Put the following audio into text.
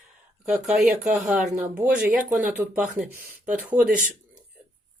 Яка гарна. Боже, як вона тут пахне. Підходиш.